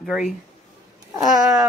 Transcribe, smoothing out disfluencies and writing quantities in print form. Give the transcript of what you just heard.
Very.